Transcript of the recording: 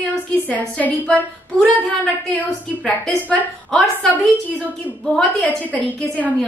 हैं उसकी self study पर, पूरा ध्यान रखते हैं उसकी प्रैक्टिस पर, और सभी चीजों की बहुत ही अच्छे तरीके से हम।